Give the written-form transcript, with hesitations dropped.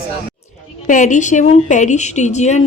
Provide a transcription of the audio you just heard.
Paris এবং Paris region.